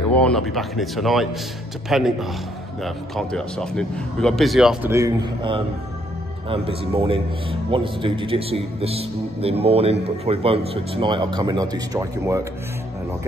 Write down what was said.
On, I'll be back in here tonight, depending, oh, no, can't do that this afternoon. We've got a busy afternoon and busy morning. Wanted to do jiu-jitsu this morning, but probably won't. So tonight I'll come in, I'll do striking work, and I'll get